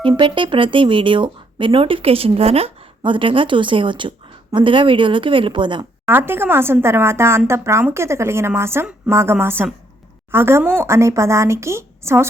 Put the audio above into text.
నేను పెట్టే ప్రతి వీడియో మీరు నోటిఫికేషన్ ద్వారా మొదటగా చూసేయవచ్చు. ముందుగా వీడియోలోకి వెళ్ళిపోదాం. కార్తీక మాసం తర్వాత అంత ప్రాముఖ్యత కలిగిన మాసం మాఘమాసం. అగము అనే పదానికి సంస్కృత.